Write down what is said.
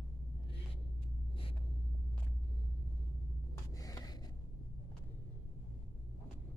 (no speech)